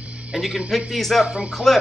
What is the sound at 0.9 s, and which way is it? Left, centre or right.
Speech, centre.